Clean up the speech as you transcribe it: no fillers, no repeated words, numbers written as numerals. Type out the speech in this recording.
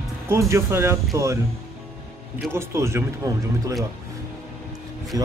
Como o dia foi aleatório. Um dia gostoso, um dia muito bom, um dia muito legal. Fui lá.